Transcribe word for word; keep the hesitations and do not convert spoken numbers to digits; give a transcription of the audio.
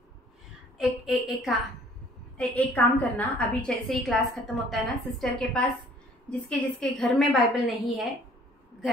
एक एक एक का ए- एक काम करना, अभी जैसे ही क्लास खत्म होता है ना, सिस्टर के पास जिसके जिसके घर में बाइबल नहीं है, घर।